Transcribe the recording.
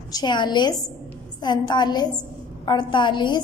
46, 47, 48।